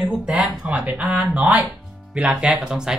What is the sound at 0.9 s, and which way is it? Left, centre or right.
Speech, centre.